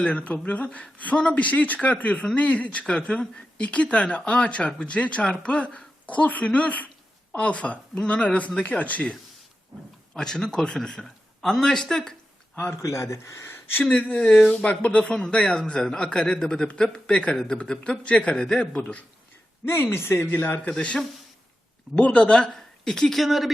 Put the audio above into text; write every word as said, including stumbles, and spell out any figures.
Topluyorsun. Sonra bir şeyi çıkartıyorsun. Neyi çıkartıyorsun? İki tane A çarpı C çarpı kosinüs alfa. Bunların arasındaki açıyı. Açının kosinüsünü. Anlaştık? Harikulade. Şimdi e, bak burada sonunda yazmış zaten. A kare dıbı dıp dıp, B kare dıbı dıp dıp, C kare de budur. Neymiş sevgili arkadaşım? Burada da iki kenarı.